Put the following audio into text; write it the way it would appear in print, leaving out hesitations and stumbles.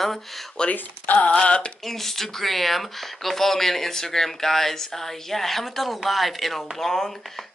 What is up, Instagram? Go follow me on Instagram, guys. Yeah, I haven't done a live in a long